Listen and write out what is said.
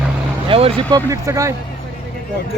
या वर्षी पब्लिकचं काय?